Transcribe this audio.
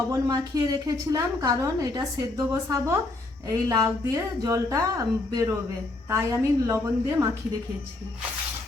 লবণ মাখিয়ে রেখেছিলাম, কারণ এটা সেদ্ধ বসাবো, এই লাউ দিয়ে জলটা বেরোবে, তাই আমি লবণ দিয়ে মাখিয়ে রেখেছি।